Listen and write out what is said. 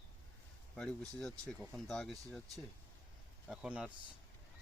বাড়ি বসে যাচ্ছে, কখন দাগ এসে যাচ্ছে। এখন আর।